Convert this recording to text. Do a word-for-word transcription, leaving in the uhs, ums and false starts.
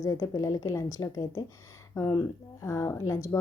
అయితే పిల్లలకి లంచ్లోకి అయితే లంచ్ బాక్స్.